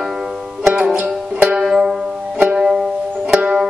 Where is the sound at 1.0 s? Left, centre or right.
Right.